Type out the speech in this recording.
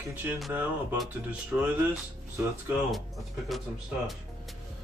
Kitchen now, about to destroy this. So let's go. Let's pick up some stuff.